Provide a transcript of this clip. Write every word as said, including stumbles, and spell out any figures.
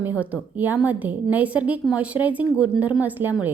होतो. यामध्ये नैसर्गिक मॉइश्चरायझिंग गुणधर्म असल्यामुळे.